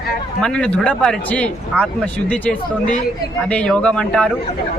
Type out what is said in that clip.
మనల్ని దృఢపరిచి ఆత్మశుద్ధి చేస్తుంది. అదే యోగం అంటారు.